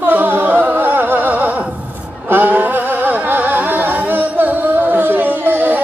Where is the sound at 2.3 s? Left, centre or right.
Right.